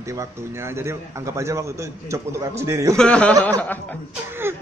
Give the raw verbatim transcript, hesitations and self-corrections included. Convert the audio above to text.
Waktunya. Jadi anggap aja waktu itu job untuk aku sendiri.